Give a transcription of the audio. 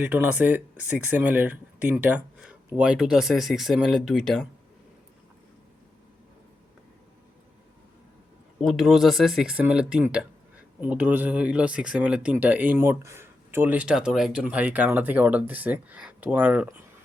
Hilton আছে 6 ml এর তিনটা, হোয়াইটউড আছে 6 ml এর দুইটা, উদরোজ আছে 6 ml এর তিনটা, উদরোজ হইল 6 ml এর তিনটা। এই মোট 40টা আতর একজন ভাই কানাডা থেকে অর্ডার দিছে, তো ওনার।